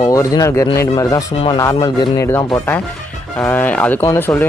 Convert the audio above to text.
Original grenade மாதிரி தான், சும்மா நார்மல் கிரனேடு தான் போட்டேன். அதுக்கும் வந்து சொல்ல.